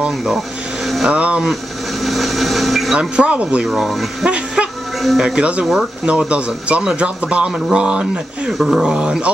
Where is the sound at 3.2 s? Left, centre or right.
Right.